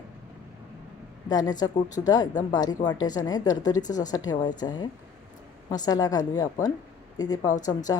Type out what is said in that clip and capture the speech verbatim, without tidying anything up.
दाण्याचा कूटसुद्धा एकदम बारीक वाटायचा नाही, दरदरीतच असा ठेवायचा आहे. मसाला घालूया आपण. इथे पाव चमचा.